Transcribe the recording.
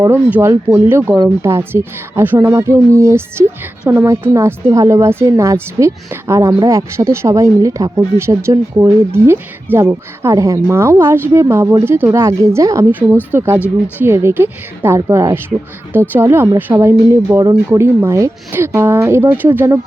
গরম জল পড়লেও গরমটা আছে। আর সোনামাকেও নিয়ে এসেছি, সোনামা একটু নাচতে ভালোবাসে, নাচবে। আর আমরা একসাথে সবাই মিলে ঠাকুর বিসর্জন করে দিয়ে যাব। আর হ্যাঁ, মাও আসবে। মা বলেছে তোরা আগে যা, আমি সমস্ত কাজ গুছিয়ে রেখে তারপর আসবো। তো চলো আমরা সবাই মিলে বরণ করি মায়ের। এবছর যেন।